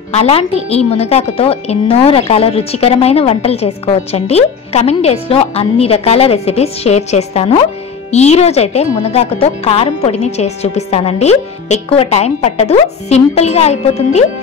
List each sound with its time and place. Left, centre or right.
0.1 s a woman's voice: left